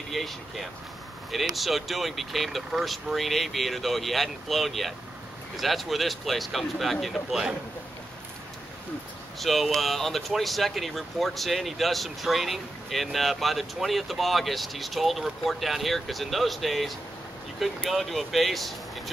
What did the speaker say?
Aviation camp. And in so doing, became the first Marine aviator, though he hadn't flown yet, because that's where this place comes back into play. So on the 22nd, he reports in, he does some training, and by the 20th of August, he's told to report down here, because in those days, you couldn't go to a base and